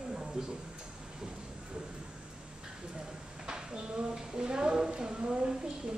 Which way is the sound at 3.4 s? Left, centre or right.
Centre.